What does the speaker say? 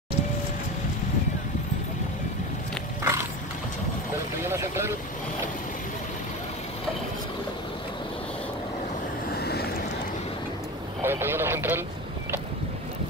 41 central. 41 central.